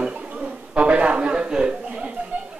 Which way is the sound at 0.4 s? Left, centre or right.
Right.